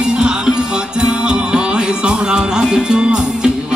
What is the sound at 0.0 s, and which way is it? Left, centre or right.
Music, centre.